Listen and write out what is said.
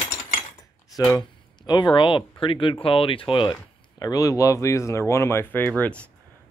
So overall, a pretty good quality toilet. I really love these and they're one of my favorites.